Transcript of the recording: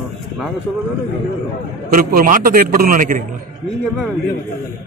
நாங்கள் சொல்றதை விட நீங்க ஒரு மாற்றத்தை ஏற்படுத்தணும்னு நினைக்கிறீங்களா? நீங்க என்ன நினைக்கிறீங்க?